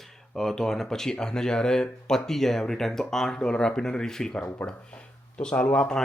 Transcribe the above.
તો અને પછી આને જ્યારે પતી જાય એવરી ટાઈમ, તો $8 આપીને રિફિલ કરાવવું પડે. તો સાલું આ.